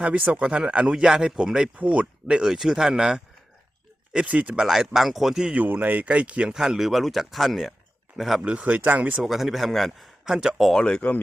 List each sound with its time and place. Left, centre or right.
0.0 s speech: centre
4.6 s speech: centre
5.5 s speech: right; by 7.7 s centre
8.4 s speech: centre
9.2 s speech: centre
10.7 s speech: centre